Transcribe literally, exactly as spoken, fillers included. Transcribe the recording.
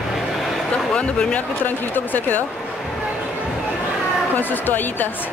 Está jugando, pero mira qué tranquilito que se ha quedado. Con sus toallitas.